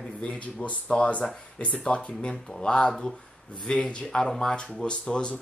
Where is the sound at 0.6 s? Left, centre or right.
Left.